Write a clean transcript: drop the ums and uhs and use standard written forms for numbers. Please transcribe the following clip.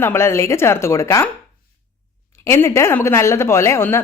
നമ്മളതിലേക്ക് ചേർത്ത് കൊടുക്കാം. എന്നിട്ട് നമുക്ക് നല്ലതുപോലെ ഒന്ന്